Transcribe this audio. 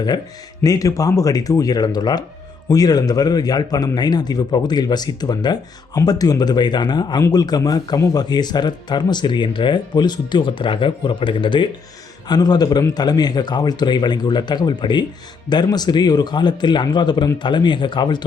நேற்று பாம்பு கடித்து உயிரிழந்துள்ளார். உயிரிழந்தவர் யாழ்ப்பாணம் நயினாதீவு பகுதியில் வசித்து வந்த 59 வயதான அங்குல்கம கமுவகே சரத் தர்மசிறி என்ற போலீஸ் உத்தியோகத்தராக கூறப்படுகின்றது. அனுராதபுரம் தலைமையக காவல்துறை வழங்கியுள்ள தகவல் படி தர்மசிறி ஒரு காலத்தில் அனுராதபுரம் தலைமையக காவல்துறை.